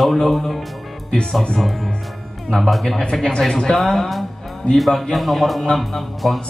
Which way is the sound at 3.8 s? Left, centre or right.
Centre.